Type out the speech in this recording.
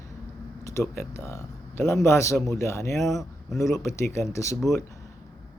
Tutup kata. Dalam bahasa mudahnya, menurut petikan tersebut,